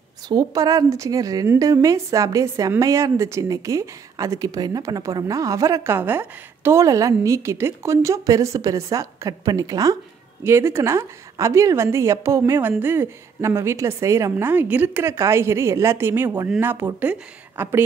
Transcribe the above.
சூப்பராக இருந்துச்சுங்க. ரெண்டுமே அப்படியே செம்மையாக இருந்துச்சு இன்றைக்கி. அதுக்கு இப்போ என்ன பண்ண போகிறோம்னா, அவரைக்காவை தோலெல்லாம் நீக்கிட்டு கொஞ்சம் பெருசு பெருசாக கட் பண்ணிக்கலாம். எதுக்குன்னா அவியல் வந்து எப்போவுமே வந்து நம்ம வீட்டில் செய்கிறோம்னா இருக்கிற காய்கறி எல்லாத்தையுமே ஒன்றா போட்டு அப்படியே.